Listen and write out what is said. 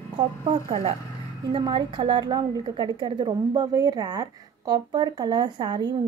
Copper colour. இந்த மாதிரி கலர்லாம் உங்களுக்கு கிடைக்கிறது ரொம்பவே rare. Copper colour saree.